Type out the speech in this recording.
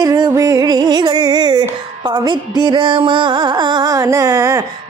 விழிகள் பவித்திரமான.